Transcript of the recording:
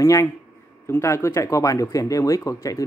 Nhanh, chúng ta cứ chạy qua bàn điều khiển DMX hoặc chạy từ.